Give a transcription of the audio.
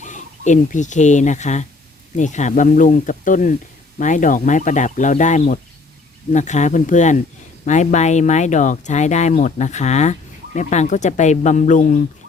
NPK นะคะ นี่ค่ะบำรุงกับต้นไม้ดอกไม้ประดับเราได้หมด นะคะเพื่อนๆ ไม้ใบไม้ดอกใช้ได้หมดนะคะ แม่ปังก็จะไปบำรุง